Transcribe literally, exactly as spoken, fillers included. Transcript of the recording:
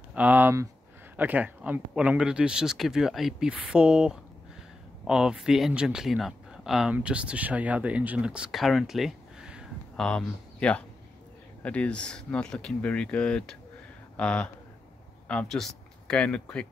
Um, okay, I'm, what I'm gonna do is just give you a before of the engine cleanup, um, just to show you how the engine looks currently. Um, yeah, it is not looking very good. Uh, I'm just going a quick